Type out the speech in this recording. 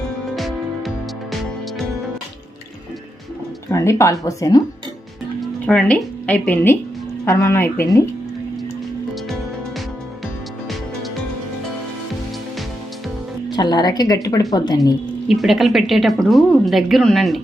చూడండి, పాలు పోసాను. చూడండి, అయిపోయింది, పరమాన్నం అయిపోయింది. చల్లారాకే గట్టి పడిపోద్దండి. ఈ పిడకలు పెట్టేటప్పుడు దగ్గర ఉండండి.